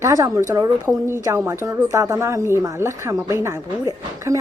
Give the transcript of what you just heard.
ဒါကြောင့်မလို့ကျွန်တော်တို့ဘုန်းကြီးကျောင်းမှာကျွန်တော်တို့သာသနာမြေမှာလက်ခံမပေးနိုင်ဘူးတဲ့။ခင်ဗျ။